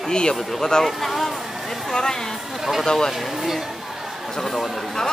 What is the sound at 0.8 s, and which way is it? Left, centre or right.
Speech, centre.